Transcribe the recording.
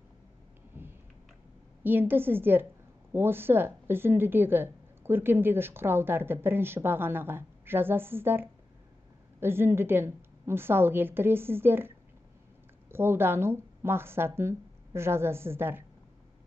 Енді сіздер осы үзіндідегі көркемдегіш құралдарды бірінші бағанаға жазасыздар, үзіндіден мысал келтіресіздер, қолдану мақсатын жазасыздар.